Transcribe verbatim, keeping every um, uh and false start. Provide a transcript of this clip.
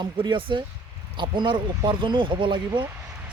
কৰি আছে, আপোনাৰ উপাৰ্জনো হ'ব লাগিব।